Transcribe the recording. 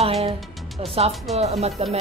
है, साफ मतलब।